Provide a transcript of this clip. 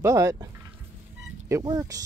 But it works.